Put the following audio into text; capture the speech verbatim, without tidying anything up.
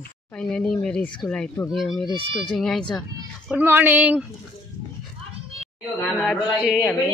Finally मेरो school आइपुग्यो। मेरो स्कुल चाहिँ यहीँ छ। Good morning. आज चाहिँ हामी।